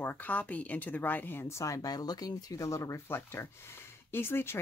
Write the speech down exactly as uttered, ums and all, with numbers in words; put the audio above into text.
Copy into the right-hand side by looking through the little reflector. Easily trace.